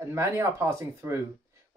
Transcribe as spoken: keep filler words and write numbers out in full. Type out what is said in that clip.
And many are passing through.